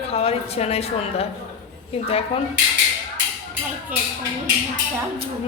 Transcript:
খাওয়ার ইচ্ছা নাই সন্ধ্যা, কিন্তু এখন। খাইতে।